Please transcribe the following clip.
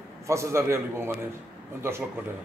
5,000 Real অইবো ওমানের, মানে 10 লক্ষ টাকা।